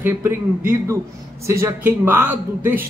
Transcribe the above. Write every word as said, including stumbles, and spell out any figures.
Repreendido, seja queimado, destruído.